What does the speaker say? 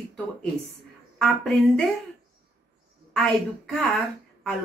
Es aprender a educar a